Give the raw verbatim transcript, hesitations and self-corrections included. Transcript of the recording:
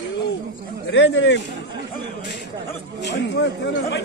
Nereye nereye?